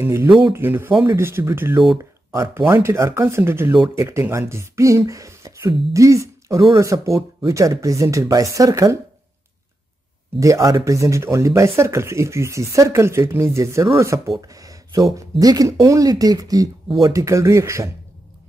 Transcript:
Any load, uniformly distributed load, or pointed or concentrated load acting on this beam. So these roller support, which are represented by circle, they are represented only by circle. So if you see circle, so it means there's a roller support. So they can only take the vertical reaction.